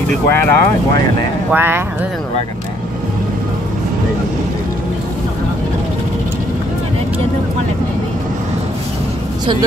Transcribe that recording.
Đi qua đó, qua rồi nè. Qua hả? Qua gần nè. Sơn.